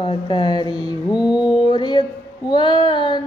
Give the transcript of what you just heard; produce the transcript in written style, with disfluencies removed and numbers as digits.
Fakarihu ridwan.